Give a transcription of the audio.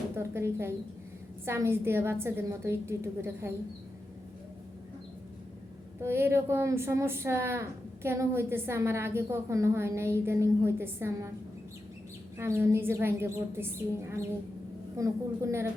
তরকারি খাই, চামিচ দিয়ে বাচ্চাদের মতো একটু একটু করে খাই। তো এরকম সমস্যা কেন হইতেছে? আমার আগে কখনো হয় না, ইদানিং হইতেছে আমার। আমিও নিজে ভাঙ্গে পড়তেছি। আমি কোনো কুলকুনারা।